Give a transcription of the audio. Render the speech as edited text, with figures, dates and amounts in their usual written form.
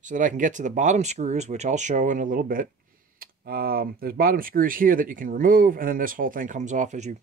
so that I can get to the bottom screws, which I'll show in a little bit. There's bottom screws here that you can remove, and then this whole thing comes off as you